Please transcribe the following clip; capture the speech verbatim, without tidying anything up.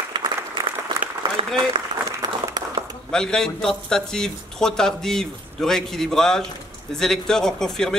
Malgré, malgré une tentative trop tardive de rééquilibrage, les électeurs ont confirmé